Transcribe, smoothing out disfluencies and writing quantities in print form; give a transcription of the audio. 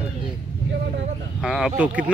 हाँ, आप लोग कितना?